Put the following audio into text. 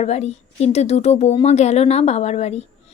বাড়ি, কিন্তু দুটো বৌমা গেল না বাবার বাড়ি।